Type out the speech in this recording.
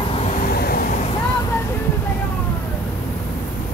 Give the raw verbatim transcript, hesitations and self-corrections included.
Tell them who they are.